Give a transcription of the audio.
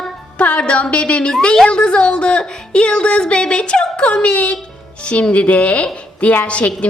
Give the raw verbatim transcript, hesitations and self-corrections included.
Pardon, bebemiz de yıldız oldu. Yıldız bebe çok komik. Şimdi de diğer şeklimizi.